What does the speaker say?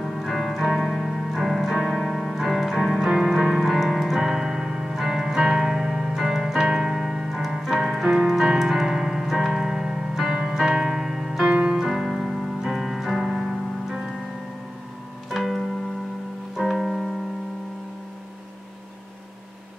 (no speech)